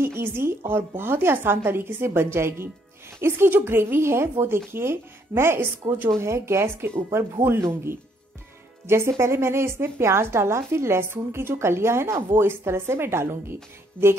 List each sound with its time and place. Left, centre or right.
0.0 s a woman's voice: right